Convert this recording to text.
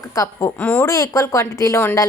Cup, మూడు equal క్వాంటిటీలో ఉండాలి.